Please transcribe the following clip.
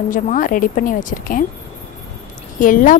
கொஞ்சமாக ரெடி பண்ணி வச்சுருக்கேன். எல்லா